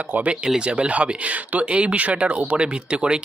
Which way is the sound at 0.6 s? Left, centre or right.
Right.